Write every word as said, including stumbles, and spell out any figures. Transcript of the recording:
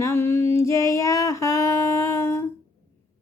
ధనంజయః.